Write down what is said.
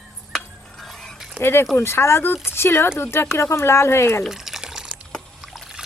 এই দেখুন, সাদা দুধ ছিল, দুধটা কীরকম লাল হয়ে গেল।